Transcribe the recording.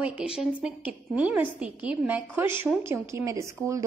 Vacations में कितनी मस्ती की। मैं खुश हूँ क्योंकि मेरे स्कूल।